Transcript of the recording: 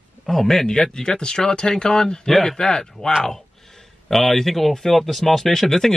Oh man, you got the Strelatank on? Yeah. Look at that. Wow. You think it will fill up the small spaceship? This thing